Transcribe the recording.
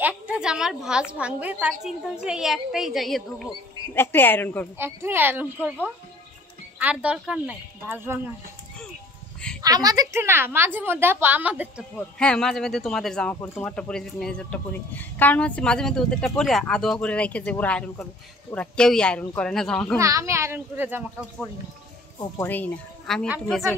একটা জামার ভাঁজ ভাঙবে তার চিন্তা হচ্ছে এই একটাই যাইয়ে দেবো, একটাই আয়রন করবো, একটাই আয়রন করব, আর দরকার নাই ভাঁজ ভাঙার। আমাদেরটা না, মাঝে মধ্যে আপু আমাদেরটা পরে। হ্যাঁ, মাঝে মধ্যে তোমাদের জামা পরে, তোমারটা পরে, মেয়েদেরটা পরে। কারণ হচ্ছে মাঝে মধ্যে ওদেরটা পরে আদোয়া করে রেখে যে ওরা আয়রন করবে, ওরা কেউই আয়রন করে না জামা কাপড়। না, আমি আয়রন করে জামা কাপড় পরি না। ও পরেই না, আমি একটু মেজর।